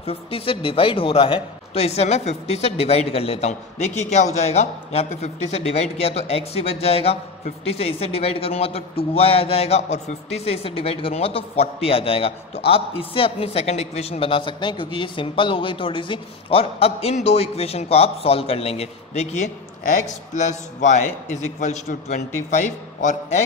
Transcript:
50 से डिवाइड हो रहा है तो इसे मैं 50 से डिवाइड कर लेता हूँ। देखिए क्या हो जाएगा, यहाँ पे 50 से डिवाइड किया तो x ही बच जाएगा, 50 से इसे डिवाइड करूँगा तो 2y आ जाएगा और 50 से इसे डिवाइड करूँगा तो 40 आ जाएगा। तो आप इससे अपनी सेकंड इक्वेशन बना सकते हैं क्योंकि ये सिंपल हो गई थोड़ी सी। और अब इन दो इक्वेशन को आप सॉल्व कर लेंगे। देखिए x plus y is equals to 25 और